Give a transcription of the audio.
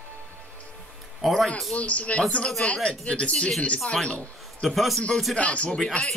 Alright, once the votes are read, the decision is final. The person voted out will be asked